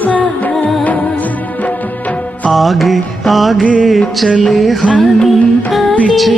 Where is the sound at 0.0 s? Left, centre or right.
Left.